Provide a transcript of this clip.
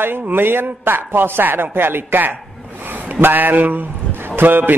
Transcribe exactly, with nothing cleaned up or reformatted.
មានតផសៈនិងពលិកៈបានធ្វើពិ